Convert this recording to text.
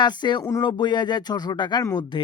আসছে 89,600 টাকার মধ্যে।